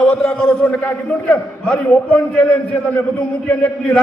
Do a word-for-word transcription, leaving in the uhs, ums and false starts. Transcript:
કાવતરા કરો છો ને કાં કીધું ને કે મારી ઓપન ચેલેન્જ છે, તમે બધું મૂકી અને એકલી.